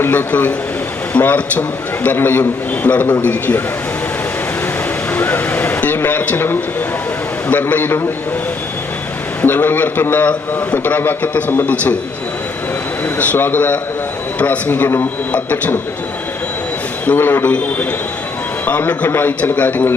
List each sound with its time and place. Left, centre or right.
0.0 s a man's voice: left
5.1 s vehicle: left
6.0 s a sound: left
7.4 s a man's voice: left
9.4 s a man's voice: left
13.1 s a man's voice: left
17.2 s a man's voice: left
17.4 s a man's voice: left